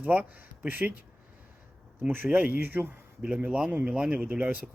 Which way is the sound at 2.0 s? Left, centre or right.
Right.